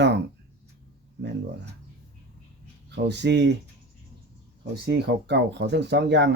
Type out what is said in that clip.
น้อง แม่นบ่ล่ะ เข้า 4 เข้า 4 เข้า 9 เข้าทั้งสองอย่าง